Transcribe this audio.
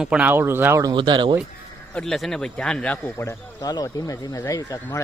પણ આવડું રાવડું વધારે હોય એટલે છે ને ભાઈ ધ્યાન રાખવું પડે. તો હાલો ધીમે ધીમે જાય, કાંઈક મળે.